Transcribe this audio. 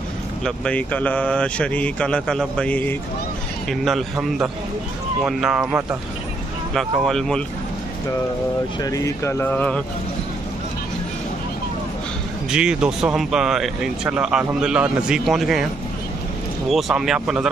लब्बैक ला शरीक लक लब्बैक, इन्नल हम्द one निअमत luck वल मुल्क ला शरीक लक। जी दोस्तों, हम इंशाअल्लाह अल्हम्दुलिल्लाह नज़दीक पहुंच गए हैं। वो सामने आपको नज़र।